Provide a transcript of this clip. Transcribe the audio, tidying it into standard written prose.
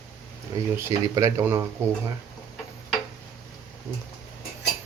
Ay, yung sili pala, di ako nakakuha.